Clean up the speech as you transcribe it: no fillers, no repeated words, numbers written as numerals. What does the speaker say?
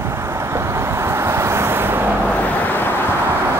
(no speech)